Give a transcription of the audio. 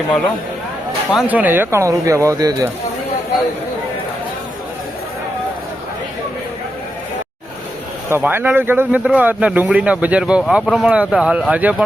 માલો 591 રૂપિયા ભાવ થયો છે. તો ફાઇનલી ખેડૂત મિત્રો, આજના ડુંગળીના બજાર ભાવ આ પ્રમાણે હતા. હાલ આજે પણ.